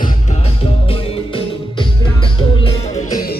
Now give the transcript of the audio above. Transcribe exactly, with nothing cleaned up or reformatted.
કાકા તો હોય તું દીકરા તો લાવજે.